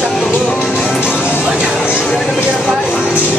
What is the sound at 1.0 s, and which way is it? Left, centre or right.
Music, centre.